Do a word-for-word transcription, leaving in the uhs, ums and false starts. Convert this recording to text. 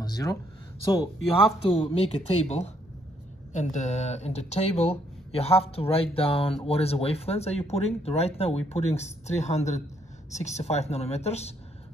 Zero. So you have to make a table, and uh, in the table you have to write down what is the wavelength are you putting. Right now we're putting three hundred sixty-five nanometers.